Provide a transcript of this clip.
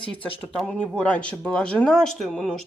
Что там у него раньше была жена, что ему нужно.